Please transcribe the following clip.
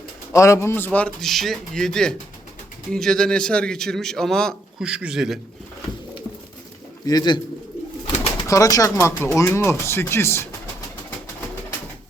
Arabamız var, dişi 7. İnceden eser geçirmiş ama kuş güzeli. 7. Kara çakmaklı oyunlu 8.